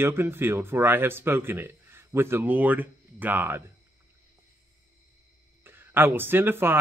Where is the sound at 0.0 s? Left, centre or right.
Right.